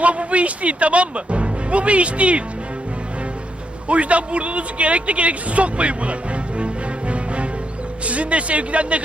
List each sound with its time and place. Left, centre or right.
0.0 s speech: right
3.8 s speech: right
8.0 s speech: right